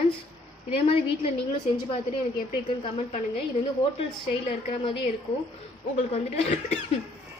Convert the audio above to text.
இதே மாதிரி வீட்டில் நீங்களும் செஞ்சு பார்த்துட்டு எனக்கு எப்படி இருக்குன்னு கமெண்ட் பண்ணுங்கள். இது வந்து ஹோட்டல் ஸ்டைலில் இருக்கிற மாதிரியே இருக்கும். உங்களுக்கு வந்துட்டு.